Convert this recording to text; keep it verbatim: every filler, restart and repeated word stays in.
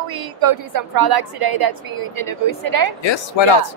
We go to some products today that's being in the booth today? Yeah. Yes, why not?